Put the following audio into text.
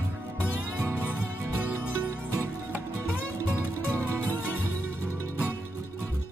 (no speech)